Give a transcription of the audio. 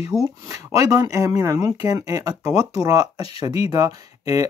وأيضا من الممكن التوتر الشديد.